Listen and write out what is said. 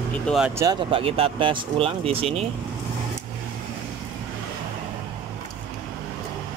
Itu aja, coba kita tes ulang di sini.